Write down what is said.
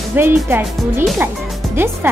very carefully like this.